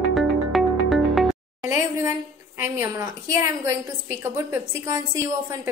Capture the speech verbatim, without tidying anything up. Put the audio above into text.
Hello everyone, I am Yamuna. Here I am going to speak about PepsiCon C E O of and.